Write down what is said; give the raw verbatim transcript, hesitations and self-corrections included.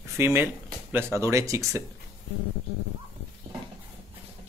Female plus அதோடைய six.